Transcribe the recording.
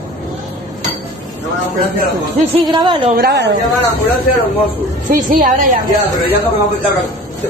Sí, grábalo, grábalo. Llama a la ambulancia a los Mossos. Sí, ahora ya. Ya, pero ya no me.